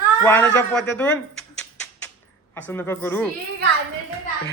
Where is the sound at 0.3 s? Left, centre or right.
Centre.